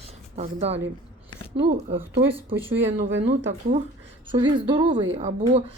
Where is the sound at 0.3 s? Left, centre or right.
Right.